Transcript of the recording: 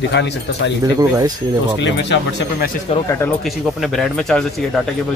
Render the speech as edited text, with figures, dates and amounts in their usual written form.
दिखा नहीं सकता सारी। बिल्कुल गाइस, ये देखो। उसके लिए मेरे से आप व्हाट्सएप पे मैसेज करो। कैटलॉग किसी को अपने ब्रांड में चार्जर चाहिए, डाटा केबल।